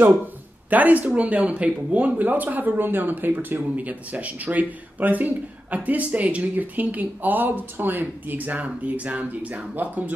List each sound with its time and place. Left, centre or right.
0.7 s speech: right